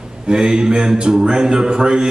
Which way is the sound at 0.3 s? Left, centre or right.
Right.